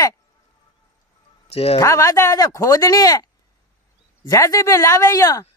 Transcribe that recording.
था बात है, खोदनी है। JCB लावे यो।